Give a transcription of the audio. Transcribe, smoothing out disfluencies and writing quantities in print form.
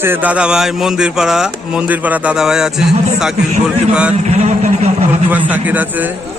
দাদা ভাই মন্দিরপাড়া দাদা ভাই আছে, সাকির গোলকিপার সাকির আছে।